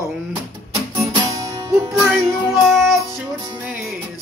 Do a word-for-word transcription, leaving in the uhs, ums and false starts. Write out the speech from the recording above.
We'll bring the world to its knees.